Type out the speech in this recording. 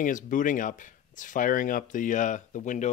Is booting up. It's firing up the Windows.